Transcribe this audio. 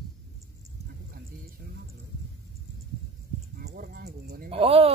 Aku ganti senar lho. Aku ora nganggo nggone. Oh.